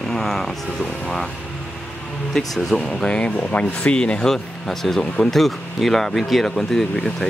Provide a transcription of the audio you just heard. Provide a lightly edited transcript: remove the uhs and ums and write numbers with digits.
Thích sử dụng cái bộ hoành phi này hơn là sử dụng cuốn thư. Như là bên kia là cuốn thư, quý vị có thấy.